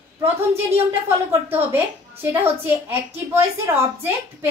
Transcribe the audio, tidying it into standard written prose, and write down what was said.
প্রথম যে নিয়মটা ফলো করতে হবে সেটা হচ্ছে অ্যাক্টিভ ভয়েসের অবজেক্ট।